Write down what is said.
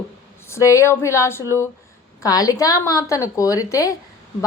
శ్రేయోభిలాషులు కాళికామాతను కోరితే.